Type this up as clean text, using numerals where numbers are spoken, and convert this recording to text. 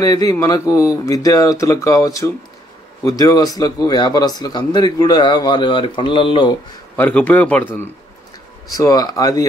అనేది మనకు విద్యార్థులకు కావచ్చు, ఉద్యోగస్తులకు, వ్యాపారస్తులకు అందరికి కూడా వారి వారి పనులలో వారికి ఉపయోగపడుతుంది. సో అది.